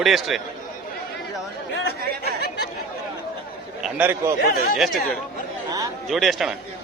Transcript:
ಜೋಡಿ ಎಷ್ಟು ರೀ ಅಣ್ಣರಿಗೆ ಕೊಟ್ಟು? ಎಷ್ಟು ಜೋಡಿ? ಜೋಡಿ ಎಷ್ಟಣ್ಣ?